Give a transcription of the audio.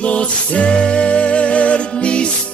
Милосердний.